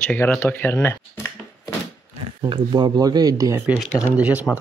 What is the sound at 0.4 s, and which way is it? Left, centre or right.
Speech, left.